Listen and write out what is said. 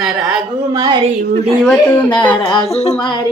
रागुमारी उडी वतुना रागुमारी.